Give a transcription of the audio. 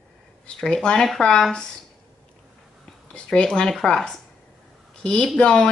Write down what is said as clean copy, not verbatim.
Straight line across, straight line across. Keep going.